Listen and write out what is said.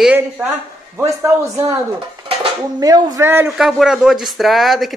Ele, tá? Vou estar usando o meu velho carburador de estrada, que